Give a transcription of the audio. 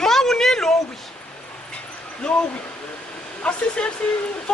Mawuni lowi. Lowi. Asisi si.